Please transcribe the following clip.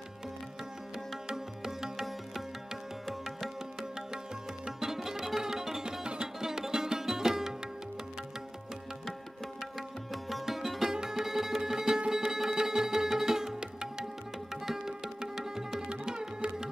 (no speech)